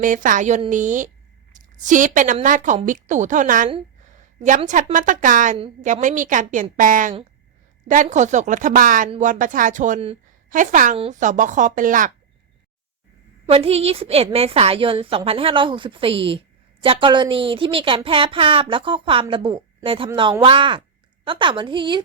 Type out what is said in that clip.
เมษายนนี้ ชี้เป็นอำนาจของบิ๊กตู่เท่านั้น ย้ำชัดมาตรการยังไม่มีการเปลี่ยนแปลง ด้านโฆษกรัฐบาลวอนประชาชนให้ฟังศบคเป็นหลัก วันที่ 21 เมษายน 2564 จากกรณีที่มีการแพร่ภาพและข้อความระบุในทำนองว่า ตั้งแต่วันที่